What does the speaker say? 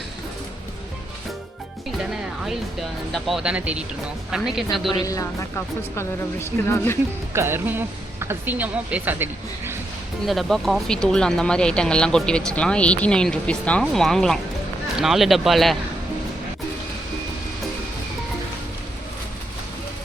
தானே ஆயில் டப்பாவை தானே தேடிட்டு இருந்தோம். கண்ணுக்கு என்ன தூரம்? இல்லை, ஆனால் கக்கூஸ் கலர் ப்ரஷ்க்கு தான் வந்து. கருமம், அசிங்கமாக பேசாதடி. இந்த டப்பா காஃபி தூள் அந்த மாதிரி ஐட்டங்கள்லாம் கொட்டி வச்சுக்கலாம். 89 ருபீஸ் தான், வாங்கலாம். 4 டப்பாவில்.